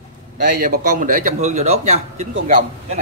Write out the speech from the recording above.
Đây giờ bà con mình để trầm hương vào đốt nha, 9 con rồng. Cái này.